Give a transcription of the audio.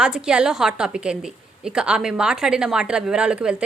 రాజకీయాల్లో hot topic అయింది. ఇక ఆమె మాట్లాడిన మాటల వివరాలకు వెళ్తే.